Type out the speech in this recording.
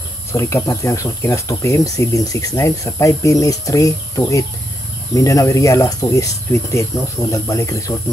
So recap natin ang result kinas 2 PM 769, sa 5 PM is 328. Mindanao area last 2 is 28, no. So nagbalik result.